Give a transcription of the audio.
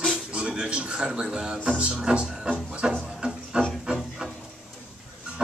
Willie Dixon. Incredibly loud for some reason. I don't know what's going on.